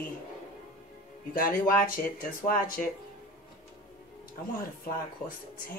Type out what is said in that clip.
You gotta watch it. Just watch it. I want her to fly across the tank.